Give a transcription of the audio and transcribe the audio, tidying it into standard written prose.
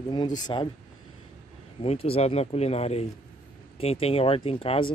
Todo mundo sabe. Muito usado na culinária aí. Quem tem horta em casa.